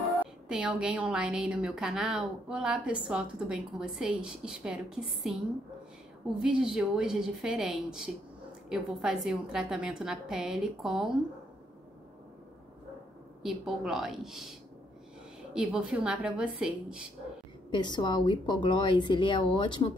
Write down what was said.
Tem alguém online aí no meu canal? Olá pessoal, tudo bem com vocês? Espero que sim. O vídeo de hoje é diferente. Eu vou fazer um tratamento na pele com Hipoglós e vou filmar para vocês. Pessoal, o Hipoglós, ele é ótimo.